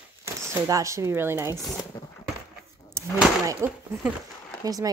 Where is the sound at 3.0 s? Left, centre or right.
Right.